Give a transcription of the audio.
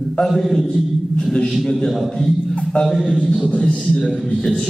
Avec le titre de chimiothérapie, avec le titre précis de la publication.